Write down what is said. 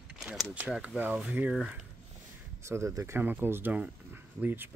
Got the check valve here so that the chemicals don't leach.